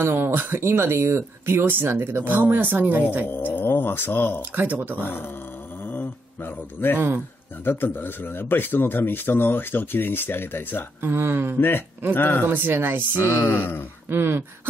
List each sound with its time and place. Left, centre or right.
0.0 s speech: right
3.3 s speech: left
4.4 s speech: right
4.9 s speech: left
5.9 s a sound: left
7.6 s speech: left
11.0 s speech: right
12.1 s speech: left
12.4 s speech: right
13.2 s speech: left
13.6 s speech: left
14.0 s speech: right